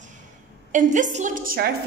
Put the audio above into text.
In this lecture.